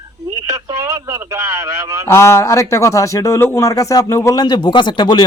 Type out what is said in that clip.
বিশ্বাস তো হওয়ার দরকার আমার। আর আরেকটা কথা, সেটা হলো ওনার কাছে আপনি বললেন যে বোকাস একটা বলি।